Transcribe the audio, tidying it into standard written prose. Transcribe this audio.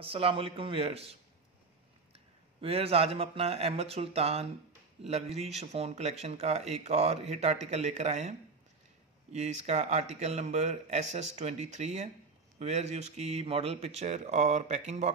अस्सलाम वालेकुम व्यूअर्स, आज हम अपना अहमद सुल्तान luxury chiffon collection का एक और हिट आर्टिकल लेकर आए हैं। ये इसका article number SS23 है। व्यूअर्स, ये उसकी मॉडल पिक्चर और पैकिंग बॉक्स।